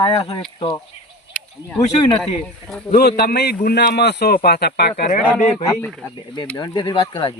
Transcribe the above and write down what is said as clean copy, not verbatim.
આયા છો એક તો પૂછ્યું નથી. જો તમે ગુનામાં છો પાછા પાકા રેડી બે ભાઈ. બે બે બે વાત કરવા.